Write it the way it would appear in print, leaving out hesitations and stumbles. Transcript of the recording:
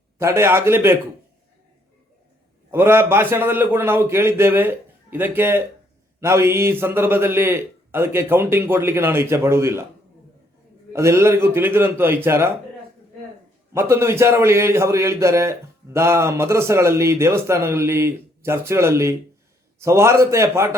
ತಡೆ ಆಗಲೇಬೇಕು. ಅವರ ಭಾಷಣದಲ್ಲೂ ಕೂಡ ನಾವು ಕೇಳಿದ್ದೇವೆ. ಇದಕ್ಕೆ ನಾವು ಈ ಸಂದರ್ಭದಲ್ಲಿ ಅದಕ್ಕೆ ಕೌಂಟಿಂಗ್ ಕೊಡಲಿಕ್ಕೆ ನಾನು ಇಚ್ಛೆ ಪಡುವುದಿಲ್ಲ. ಅದೆಲ್ಲರಿಗೂ ತಿಳಿದಿರುವಂಥ ವಿಚಾರ. ಮತ್ತೊಂದು ವಿಚಾರಗಳು ಅವರು ಹೇಳಿದ್ದಾರೆ, ಮದ್ರಸಗಳಲ್ಲಿ, ದೇವಸ್ಥಾನಗಳಲ್ಲಿ, ಚರ್ಚ್ಗಳಲ್ಲಿ ಸೌಹಾರ್ದತೆಯ ಪಾಠ.